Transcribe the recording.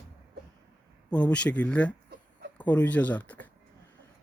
Bunu bu şekilde koruyacağız artık.